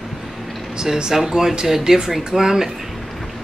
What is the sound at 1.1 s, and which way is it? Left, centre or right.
Speech, centre.